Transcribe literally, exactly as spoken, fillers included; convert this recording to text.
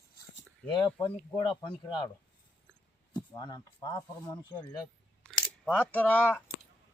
ఏ పనికి కూడా పనికిరాడు. వానంత పాపర మనిషి లేదు పాత్ర.